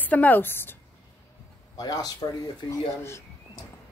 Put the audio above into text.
The most? I asked Freddie if he.